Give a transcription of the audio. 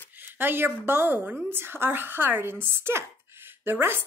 Now your bones are hard and stiff. The rest